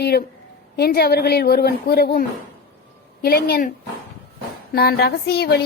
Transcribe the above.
என்று அவர்களில் ஒருவன் கூறவும், இளைஞன், நான் ரகசிய வழி.